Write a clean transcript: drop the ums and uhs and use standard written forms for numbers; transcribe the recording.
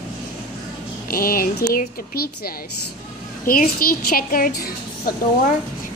And here's the pizzas. Here's the checkered floor.